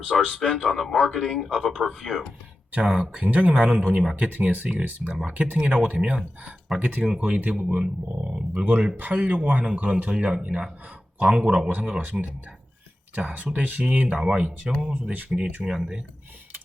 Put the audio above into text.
Are spent on the marketing of a perfume. 자, 굉장히 많은 돈이 마케팅에 쓰이고 있습니다. 마케팅이라고 되면 마케팅은 거의 대부분 뭐 물건을 팔려고 하는 그런 전략이나 광고라고 생각하시면 됩니다. 자, so that이 나와 있죠. So that이 굉장히 중요한데.